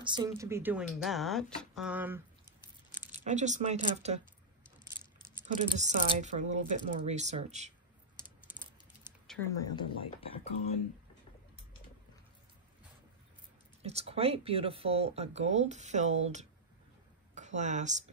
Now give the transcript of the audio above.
Seem to be doing that. I just might have to put it aside for a little bit more research. Turn my other light back on. It's quite beautiful, a gold-filled clasp.